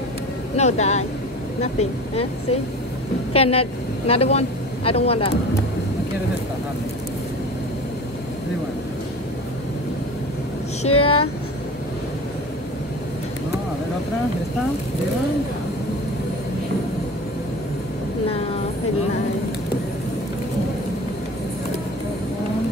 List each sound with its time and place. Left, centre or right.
0.6 s speech: left
10.8 s speech: centre